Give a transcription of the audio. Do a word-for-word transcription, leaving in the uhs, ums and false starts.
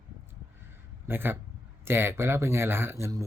นะครับ แจกไปแล้วเป็นไงล่ะฮะเงินหมื่น